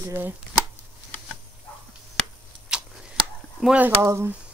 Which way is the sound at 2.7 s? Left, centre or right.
Centre.